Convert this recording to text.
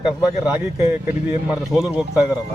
ಕಸಬಾಗೆ ರಾಗಿ ಖರೀದಿ ಏನು ಮಾಡಿದ್ರೆ ಸೋಲೂರ್ಗೆ ಹೋಗ್ತಾ ಇದಾರಲ್ಲ.